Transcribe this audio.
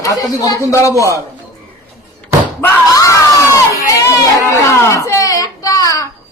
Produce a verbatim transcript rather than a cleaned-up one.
আর তুমি কতক্ষণ দাঁড়াবো আর? একটা।